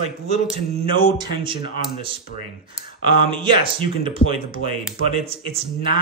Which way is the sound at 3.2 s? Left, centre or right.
Centre.